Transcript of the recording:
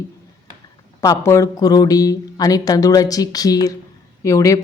पापड, कुरवडी आणि तांदूळाची खीर एवढे.